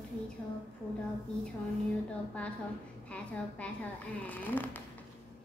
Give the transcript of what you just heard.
Tweetle, poodle, beetle, noodle, bottle, paddle, battle, and.